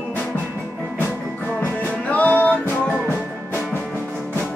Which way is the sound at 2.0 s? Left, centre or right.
Left.